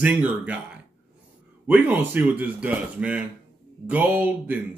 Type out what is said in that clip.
Zinger guy. We gonna see what this does, man. Golden.